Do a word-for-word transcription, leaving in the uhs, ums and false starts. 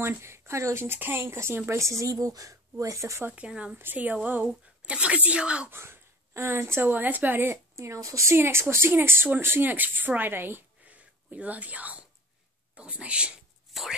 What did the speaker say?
Congratulations, Kane, because he embraces evil with the fucking um C O O. The fucking C O O! And so uh, that's about it. You know, so we'll see you next. We'll see you next. See you next Friday. We love y'all. Bones Nation.